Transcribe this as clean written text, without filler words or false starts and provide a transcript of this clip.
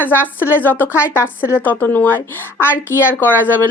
যার ছেলে যত খায় তার ছেলে তত নোয়ায়, আর কি আর করা যাবে।